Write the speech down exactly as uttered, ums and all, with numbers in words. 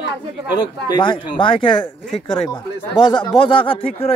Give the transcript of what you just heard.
Bahai ke thik kwrwi ba bo jaga thik kwrwi.